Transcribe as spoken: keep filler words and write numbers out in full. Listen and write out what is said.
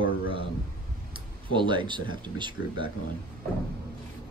Um, four legs that have to be screwed back on.